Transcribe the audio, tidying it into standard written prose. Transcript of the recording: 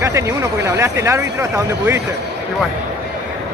Ni uno porque le hablaste el árbitro hasta donde pudiste. Igual.